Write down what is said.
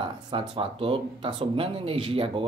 satisfatório, tá sobrando energia agora.